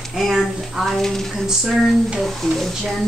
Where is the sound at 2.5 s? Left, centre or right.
Centre.